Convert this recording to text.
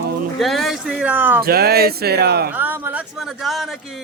Jai Sriram. Jai Sriram. Rama Lakshmana Janaki.